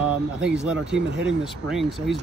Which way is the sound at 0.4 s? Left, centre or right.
Centre.